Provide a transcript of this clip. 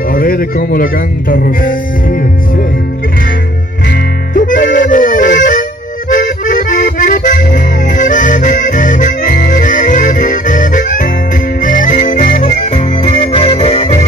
A ver cómo lo canta Rocío, che. ¡Tu pañuelo!